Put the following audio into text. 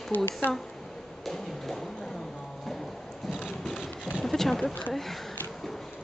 Pousse. En fait, je suis un peu près.